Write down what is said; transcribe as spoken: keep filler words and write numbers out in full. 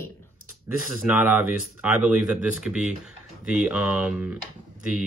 This is not obvious. I believe that this could be the, um, the